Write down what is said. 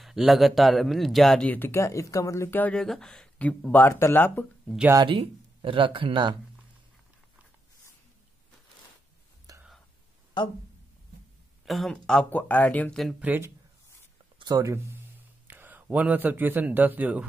लगातार मतलब जारी है। तो क्या इसका मतलब क्या हो जाएगा कि वार्तालाप जारी रखना। अब हम आपको idioms and phrase, sorry, one word substitution 10।